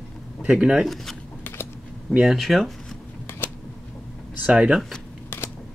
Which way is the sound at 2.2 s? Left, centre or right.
Centre.